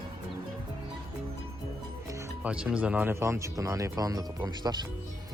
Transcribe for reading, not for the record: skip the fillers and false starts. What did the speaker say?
Bahçemizde nane falan çıktı. Naneyi falan da toplamışlar.